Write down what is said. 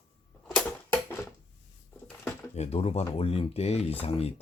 예, 노루발 올림대에 이상이.